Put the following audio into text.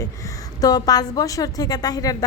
তো 5 বছর থেকে তাহিরার।